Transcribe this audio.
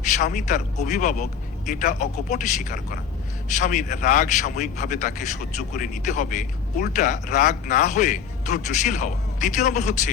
স্বামী তার অভিভাবক, এটা অকপটে স্বীকার করা। স্বামীর রাগ সাময়িকভাবে তাকে সহ্য করে নিতে হবে, উল্টা রাগ না হয়ে ধৈর্যশীল হওয়া। দ্বিতীয় নম্বর হচ্ছে